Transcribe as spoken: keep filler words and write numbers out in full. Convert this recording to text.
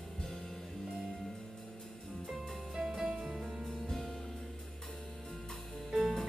(no speech)